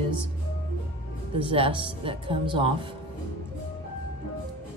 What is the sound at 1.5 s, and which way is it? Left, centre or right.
Speech, centre.